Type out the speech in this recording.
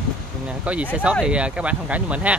Có gì sai sót thì các bạn thông cảm cho mình ha.